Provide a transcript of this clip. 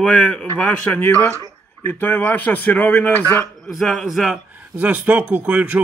Ovo je vaša njiva i to je vaša sirovina za stoku koju čuvate.